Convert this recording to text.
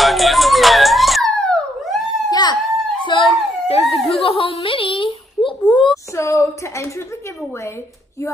Yeah, so there's the Google Home Mini. Whoop, whoop. So to enter the giveaway, you